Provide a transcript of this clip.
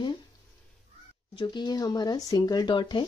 जो कि ये हमारा सिंगल डॉट है।